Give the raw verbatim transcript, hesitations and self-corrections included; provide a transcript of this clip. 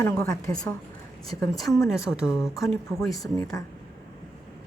하는 것 같아서 지금 창문에서 우두커니 보고 있습니다.